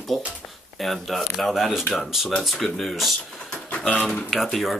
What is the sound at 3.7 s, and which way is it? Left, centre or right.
Speech, left.